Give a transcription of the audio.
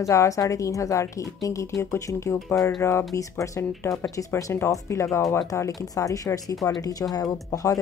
3500 की इतने की थी और कुछ इनके ऊपर 20% 25% ऑफ भी लगा हुआ था। लेकिन सारी शर्ट्स की क्वालिटी जो है वो बहुत।